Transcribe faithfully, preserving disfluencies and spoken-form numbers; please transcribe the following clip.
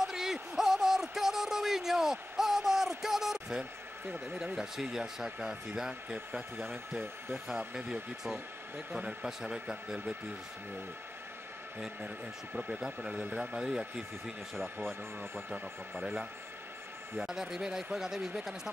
Madrid, ha marcado Robinho, ha marcado. Fíjate, mira, mira. Casillas saca a Zidane, que prácticamente deja medio equipo sí, con el pase a Beckham del Betis eh, en, el, en su propio campo, en el del Real Madrid. Aquí Zizinho se la juega en un uno contra uno con Varela. Y de Rivera y juega David Beckham. Está